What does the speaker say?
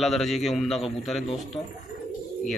दर्जे के उम्दा कबूतर है दोस्तों। ये।